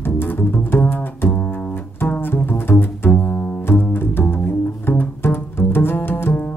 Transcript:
(no speech)